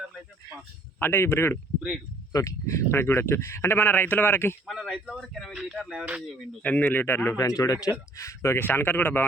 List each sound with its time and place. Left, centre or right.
0.9 s speech: left
2.3 s speech: left
4.6 s speech: centre
5.5 s speech: centre
6.6 s speech: left
7.3 s speech: left
8.1 s speech: left